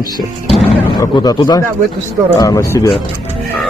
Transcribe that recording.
А куда? Туда? Да, в эту сторону. А, на себя.